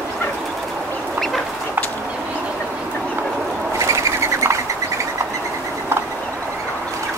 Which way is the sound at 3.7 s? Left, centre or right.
Right.